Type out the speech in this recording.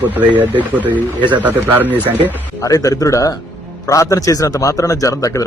పోతుంది, అది తగ్గిపోతుంది, ఏసా తాత ప్రార్థన చేసి అంటే. అరే దరిద్రుడా, ప్రార్థన చేసినంత మాత్రాన జ్వరం తగ్గదు.